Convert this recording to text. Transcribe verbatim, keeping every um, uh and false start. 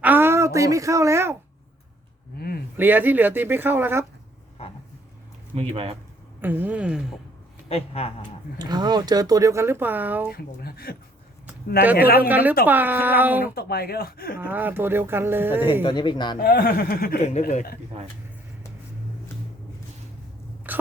อ้าวตีไม่เข้าแล้ว อืม เลียที่เหลือตีไม่เข้าแล้วครับ ผ่านนะ มือกี่ใบครับ อืม เอ้ยห้าห้าห้า อ้าวเจอตัวเดียวกันหรือเปล่า บอกนะ เจอตัวเดียวกันหรือเปล่า น้ำตกมาอีกแล้ว อ่าตัวเดียวกันเลย เราจะเห็นตัวนี้ไปอีกนาน เก่งเหลือเกิน พี่ทาย